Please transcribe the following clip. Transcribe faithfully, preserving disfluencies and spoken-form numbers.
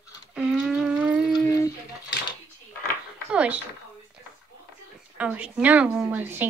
Um, oh, it's, oh, none of them were the same.